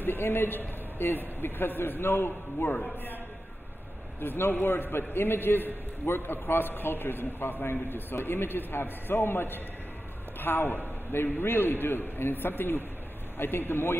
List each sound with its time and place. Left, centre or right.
0.0 s a man's voice: left
2.7 s a man's voice: left
4.2 s a man's voice: left